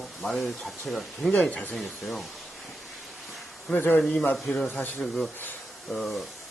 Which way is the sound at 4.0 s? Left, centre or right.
Centre.